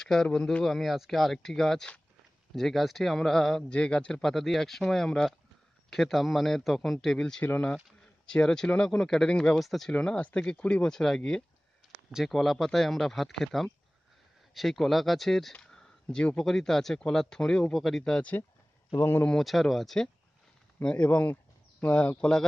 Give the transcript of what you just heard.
নমস্কার বন্ধু, আমি আজকে আরেকটি গাছ, যে গাছটি আমরা, যে গাছের পাতা দিয়ে একসময় আমরা খেতাম, মানে তখন টেবিল ছিল না, চেয়ারও ছিল না, কোনো ক্যাটারিং ব্যবস্থা ছিল না। আজ থেকে 20 বছর আগে যে কলা পাতায় আমরা ভাত খেতাম, সেই কলা গাছের যে উপকারিতা আছে, কলার থোড়েও উপকারিতা আছে এবং ওর মোচারও আছে। এবং কলা।